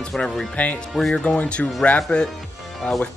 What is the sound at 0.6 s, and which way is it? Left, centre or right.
Speech, left.